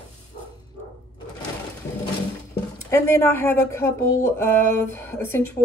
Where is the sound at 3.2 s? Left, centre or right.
Centre.